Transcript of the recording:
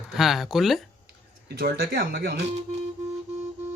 হ্যাঁ, করলে জলটাকে আপনাকে অনেক।